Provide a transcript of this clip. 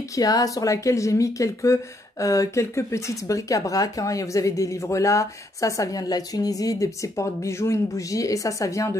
Ikea sur laquelle j'ai mis quelques petites bric-à-brac. Hein. Et vous avez des livres là, ça vient de la Tunisie, des petits porte-bijoux, une bougie, et ça vient de